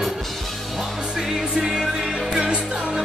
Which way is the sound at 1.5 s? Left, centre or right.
Centre.